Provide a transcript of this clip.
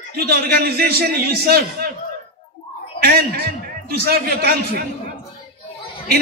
To the organization you serve and to serve your country. In